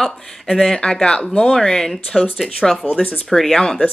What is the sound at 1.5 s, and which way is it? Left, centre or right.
Speech, centre.